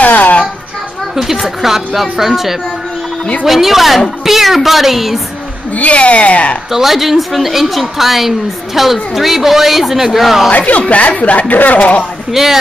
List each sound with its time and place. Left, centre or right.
0.0 s a sound: left
1.1 s a woman's voice: centre
5.8 s a woman's voice: left
6.7 s a woman's voice: centre
10.8 s speech: left
12.3 s a woman's voice: centre